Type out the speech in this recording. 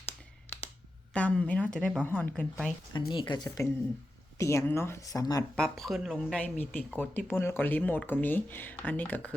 ต่ำเนาะ จะได้บ่ฮ้อนเกินไป อันนี้ก็จะเป๋นเตียงเนาะ สามารถปรับขึ้นลงได้ มีตี้กดตี้ปู๊น แล้วก็รีโมทก็มี อันนี้ก็คื